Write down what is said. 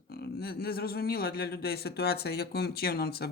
Незрозуміла для людей ситуація, яким чином це.